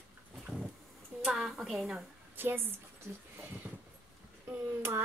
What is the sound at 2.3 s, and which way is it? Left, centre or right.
Speech, right.